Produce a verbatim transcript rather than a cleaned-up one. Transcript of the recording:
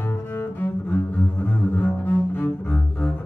(no speech)